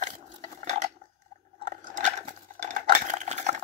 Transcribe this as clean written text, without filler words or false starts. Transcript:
(no speech)